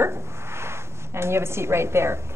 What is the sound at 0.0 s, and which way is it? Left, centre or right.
A woman's voice, right.